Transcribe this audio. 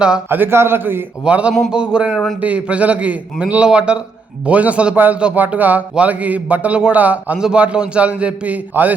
అధికారులకి వరద ముంపుకు గురైనటువంటి ప్రజలకి మినరల్ వాటర్, భోజన సదుపాయాలతో పాటుగా వాళ్ళకి బట్టలు కూడా అందుబాటులో ఉంచాలని చెప్పి.